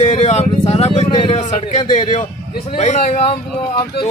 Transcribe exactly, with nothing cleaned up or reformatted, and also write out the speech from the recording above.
दे रहे हो, आप सारा कुछ दे रहे हो, सड़कें दे रहे हो। इसलिए बनाई हम हम तो।